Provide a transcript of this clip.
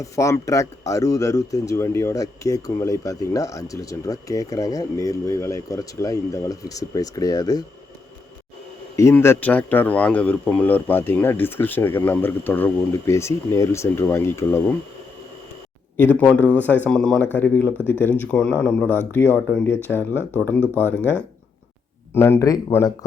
Form track 6065 வண்டியோட கேட்கும் விலை பார்த்தீங்கன்னா 5 லட்சம் ரூபா கேட்குறாங்க. நேரில் போய் விலையை குறைச்சிக்கலாம். இந்த விலை ஃபிக்ஸ்டு ப்ரைஸ் கிடையாது. இந்த டிராக்டர் வாங்க விருப்பமுள்ளவர் பார்த்தீங்கன்னா டிஸ்கிரிப்ஷன் இருக்கிற நம்பருக்கு தொடர்பு கொண்டு பேசி நேரில் சென்று வாங்கிக் கொள்ளவும். இது போன்ற விவசாய சம்பந்தமான கருவிகளை பற்றி தெரிஞ்சுக்கணுன்னா நம்மளோட அக்ரி ஆட்டோ இந்தியா சேனலை தொடர்ந்து பாருங்கள். நன்றி, வணக்கம்.